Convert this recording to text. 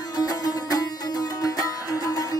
(no speech)